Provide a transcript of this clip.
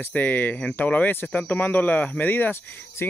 En Taulabé se están tomando las medidas. Sin